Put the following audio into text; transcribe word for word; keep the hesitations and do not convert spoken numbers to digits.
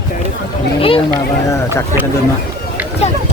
ചക്കയിലും തിന്നു.